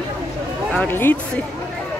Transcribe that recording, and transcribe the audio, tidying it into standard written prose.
Орлицы.